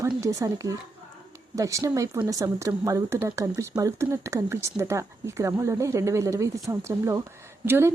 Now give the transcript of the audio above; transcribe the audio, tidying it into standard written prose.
దేశానికి దక్షిణం వైపు ఉన్న సముద్రం మరుగుతున్నట్టు కనిపించిందట. ఈ క్రమంలోనే 2025 సంవత్సరంలో జూలై